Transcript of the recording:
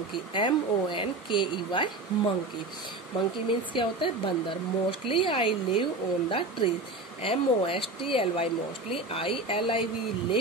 MONKEY monkey. Monkey means क्या होता है? बंदर। Mostly I live on the trees. MOSTLY mostly, ILIV live.